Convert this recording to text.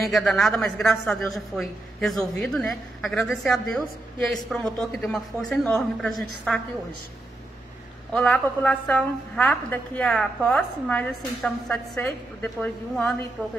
Danada, mas graças a Deus já foi resolvido, né? Agradecer a Deus e a esse promotor que deu uma força enorme para a gente estar aqui hoje. Olá, população. Rápida aqui a posse, mas assim, estamos satisfeitos depois de um ano e pouco.